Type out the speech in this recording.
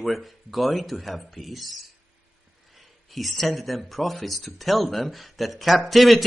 Were going to have peace, he sent them prophets to tell them that captivity